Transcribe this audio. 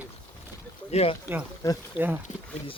Yeah. Yeah.